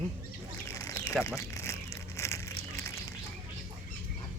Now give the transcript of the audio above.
จับมา